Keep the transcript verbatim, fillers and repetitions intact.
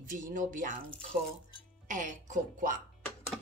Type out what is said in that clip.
Vino bianco. Ecco qua.